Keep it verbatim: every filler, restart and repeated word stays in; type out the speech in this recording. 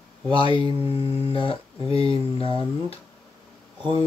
Wynand.